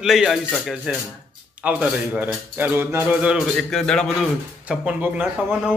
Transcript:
લઈ આવી શકે છે એમ આવતા રવિવારે. કે રોજના રોજ એક દાડા બધું 56 ભોગ ના ખાવાના.